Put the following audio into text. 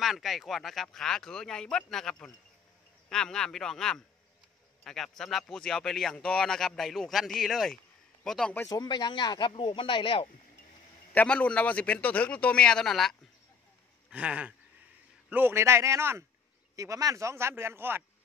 มาณใกล้คลอดนะครับ ขาเขือใหญ่เบิดนะครับพุ่น งามงามพี่น้องงามนะครับ สำหรับผู้สิเอาไปเลี้ยงต่อนะครับ ได้ลูกทันทีเลย บ่ต้องไปสมไปหยังยากครับ ลูกมันได้แล้ว แต่มาลุ้นเอาว่าสิเป็นตัวเถิกหรือตัวแม่เท่านั้นละ ลูกนี่ได้แน่นอน อีกประมาณ 2-3 เดือนคลอด